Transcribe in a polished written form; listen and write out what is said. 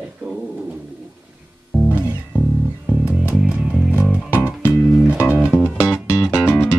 Echo.